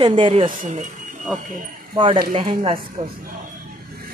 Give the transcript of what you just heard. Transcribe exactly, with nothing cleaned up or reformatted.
చందేరి వస్తుంది. Okay. Border lehengas కోసం.